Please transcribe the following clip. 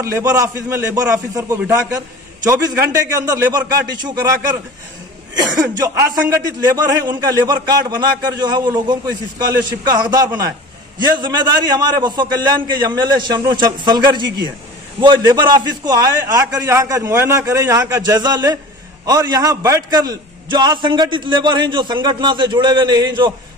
Labour office में labour officer को बिठाकर 24 घंटे के अंदर labour card issue कराकर जो असंगठित लेबर है उनका लेबर कार्ड बनाकर जो है वो लोगों को इस स्कॉलरशिप का हकदार बनाए। ये जिम्मेदारी हमारे बसव कल्याण के MLA Sharanu Salgar जी की है। वो लेबर ऑफिस को आए, आकर यहाँ का मुआयना करे, यहाँ का जायजा ले और यहाँ बैठकर जो असंगठित लेबर हैं, जो संगठना से जुड़े हुए नहीं, जो